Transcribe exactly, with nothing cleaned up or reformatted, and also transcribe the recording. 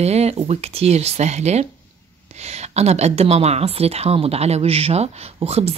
وكتير سهلة. أنا بقدمها مع عصرة حامض على وجهها وخبز.